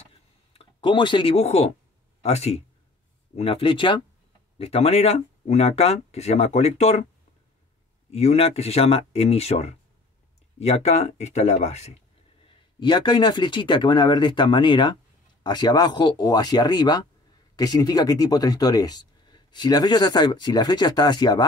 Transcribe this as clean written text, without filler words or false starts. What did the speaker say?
¿Cómo es el dibujo? Así. Una flecha de esta manera, una acá que se llama colector y una que se llama emisor. Y acá está la base. Y acá hay una flechita que van a ver de esta manera, hacia abajo o hacia arriba, que significa qué tipo de transistor es. Si la flecha está hacia abajo,